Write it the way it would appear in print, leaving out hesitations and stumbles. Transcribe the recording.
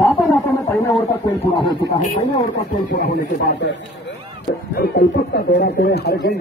बातों बातों में पहले ओवर का खेल पूरा हो चुका है। पहले ओवर का खेल पूरा होने के बाद और कल्पक का दौरा के हर गेंद।